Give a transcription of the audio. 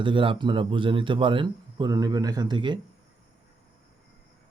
যাতে করে আপনারা বুঝে নিতে পারেন, পড়ে নেবেন এখান থেকে।